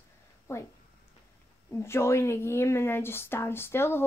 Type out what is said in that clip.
Like, join a game and then just stand still the whole.